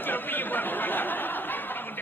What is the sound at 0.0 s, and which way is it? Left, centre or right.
Chatter, left.